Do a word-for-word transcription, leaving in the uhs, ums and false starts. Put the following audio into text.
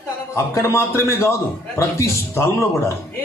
అక్కడ మాత్రమే కాదు, ప్రతి స్థలంలో కూడా.